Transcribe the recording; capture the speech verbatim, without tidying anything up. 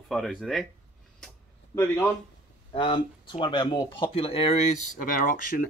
Photos are there. Moving on um, to one of our more popular areas of our auction.